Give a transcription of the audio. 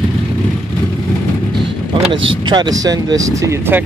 I'm going to try to send this to you text.